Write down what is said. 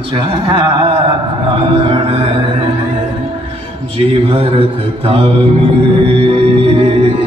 प्राण जी भरत तावे.